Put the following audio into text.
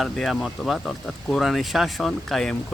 দেয়া মতবাদ, অর্থাৎ কোরআনী শাসন কায়েম।